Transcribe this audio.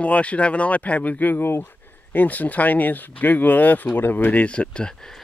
Why I should have an iPad with Google Instantaneous Google Earth or whatever it is that.